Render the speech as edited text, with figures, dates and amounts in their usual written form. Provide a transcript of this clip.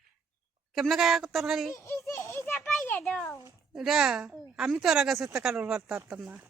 কেমনে খায় তরকারি? এটা আমি তো আর গাছের কাটল পারতাম না।